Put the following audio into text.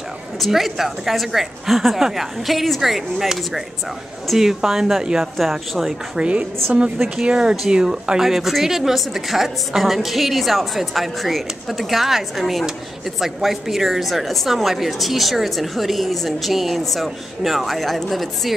It's great, though. The guys are great. So, yeah. And Katie's great, and Maggie's great. So, do you find that you have to actually create some of the gear, or are you able to? I've created most of the cuts, and then Katie's outfits I've created. But the guys, I mean, it's like wife beaters or some wife beaters, T-shirts and hoodies and jeans. So no, I live at Sears.